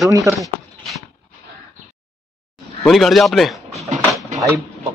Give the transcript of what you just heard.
नहीं कर रहे। नहीं घर जा अपने भाई।